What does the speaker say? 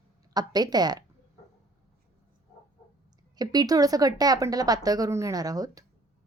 आप्पे तयार. हे पीठ थोडंसं घट्ट आहे, आपण त्याला पातळ करून घेणार आहोत.